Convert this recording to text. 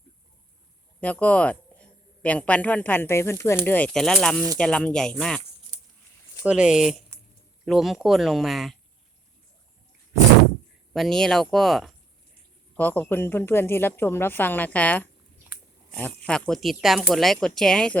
แล้วก็ แบ่งปันท่อนพันธุ์ไปเพื่อนๆด้วย แต่ละลำจะลำใหญ่มาก ก็เลย ล้มโค่นลงมา วันนี้เราก็ ขอขอบคุณเพื่อนๆที่รับชมรับฟังนะคะ ฝากกดติดตามกดไลค์กดแชร์ให้สวน